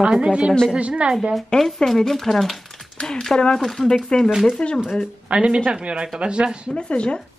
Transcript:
Anneciğim, mesajın nerede? En sevmediğim karamel. Karamel kokusunu pek sevmiyorum. Mesajım... Annem beni takmıyor arkadaşlar. Ne mesajı?